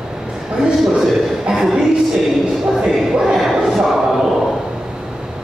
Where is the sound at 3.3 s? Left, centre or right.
Centre.